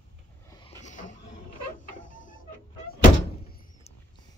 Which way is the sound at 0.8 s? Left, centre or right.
Left.